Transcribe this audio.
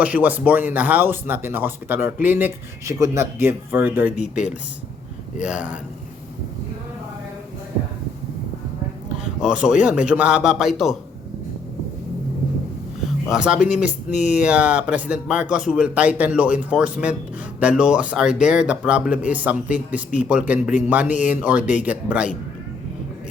She was born in a house, not in a hospital or clinic. She could not give further details. Yan. Oh, so ayan, medyo mahaba pa ito. Sabi ni President Marcos, "We will tighten law enforcement. The laws are there. The problem is some think these people can bring money in or they get bribed."